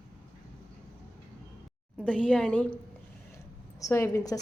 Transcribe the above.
दही आणि सोयाबीनचा.